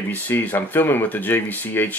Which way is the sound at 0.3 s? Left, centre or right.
Left.